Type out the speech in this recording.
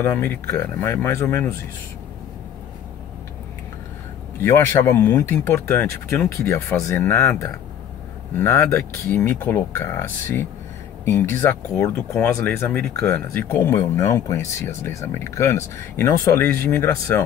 Americana, mas mais ou menos isso. E eu achava muito importante, porque eu não queria fazer nada, nada que me colocasse em desacordo com as leis americanas. E como eu não conhecia as leis americanas, e não só leis de imigração,